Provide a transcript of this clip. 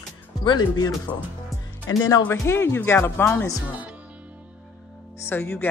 Really beautiful. And then over here, you've got a bonus room. So you got